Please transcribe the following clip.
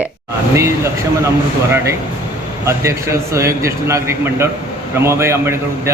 मी लक्ष्मण अमृत वराडे, अध्यक्ष, सहयोग ज्येष्ठ नागरिक मंडळ, रमाबाई आंबेडकर उद्यान.